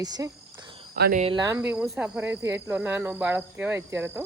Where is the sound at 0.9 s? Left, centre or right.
Right.